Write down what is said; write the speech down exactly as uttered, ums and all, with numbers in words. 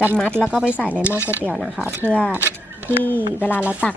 จะมัดแล้วก็ไปใส่ในหม้อก๋วยเตี๋ยวนะคะ เพื่อที่เวลาเราตัก